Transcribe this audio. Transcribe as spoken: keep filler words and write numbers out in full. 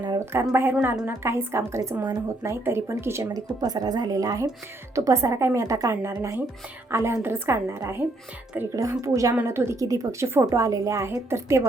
आहोत, कारण बाहेरून आलो ना काहीच काम करायचं मन होत नाही. तरी पण किचनमध्ये खूप पसारा झालेला आहे. तो पसारा काय मी आता काढणार नाही, आल्यानंतरच काढणार आहे. तर इकडं पूजा म्हणत होती की दीपकचे फोटो आलेले आहेत, तर ते.